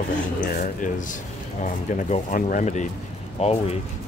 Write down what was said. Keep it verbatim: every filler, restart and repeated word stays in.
Here is um, going to go unremedied all week.